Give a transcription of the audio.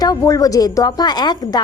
এটাও বলবো যে দফা এক।